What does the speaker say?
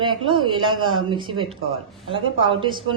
రేకులు ఇలాగ మిక్సీ పెట్టుకోవాలి. అలాగే పావు టీ స్పూన్.